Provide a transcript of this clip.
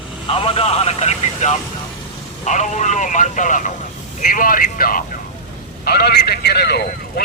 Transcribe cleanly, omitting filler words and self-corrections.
అవగాహన కల్పిద్దాం. అడవుల్లో మంటలను నివారిద్దాం. అడవి దగ్గరలో.